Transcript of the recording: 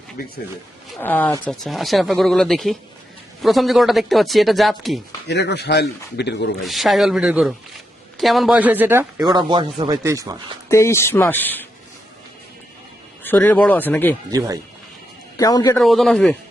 Big সাইজের। আচ্ছা আচ্ছা, আসেন আপনার গরুগুলো দেখি। প্রথম যে গরুটা দেখতে পাচ্ছি, এটা জাত কি? এটা একটা সাইল বিটের গরু ভাই। শাহিওয়াল ব্রিডের গরু। কেমন বয়স হয়েছে এটা? এগুলোর বয়স আছে ভাই 23 মাস। 23 মাস। শরীরে বড় আছে নাকি? জি ভাই। কেমন কি এটার ওজন আসবে?